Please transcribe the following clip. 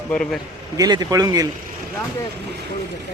बरोबर, गेले ते, पळून गेले. जाऊन दे, पळू दे.